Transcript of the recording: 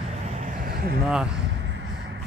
На.